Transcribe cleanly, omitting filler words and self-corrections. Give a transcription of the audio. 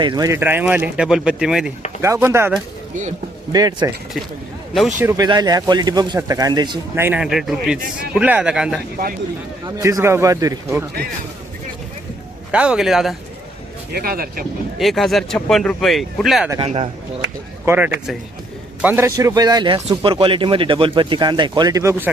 म्हणजे ड्राय माल आहे, डबल पत्तीमध्ये. गाव कोणता आता? बेडच आहे. ठीक. 900 रुपये झाले. हा क्वालिटी बघू शकता कांद्याची, 900 रुपीज. कुठला आहे आता कांदा? तिसगाव बहादुरी. ओके. काय वगैरे दादा? 1056. 1056 रुपये. कुठला आहे आता कांदा? कोराट्याचा आहे. 1500 रुपये झाले. सुपर क्वालिटीमध्ये डबल पत्ती कांदा आहे. क्वालिटी बघू शकता.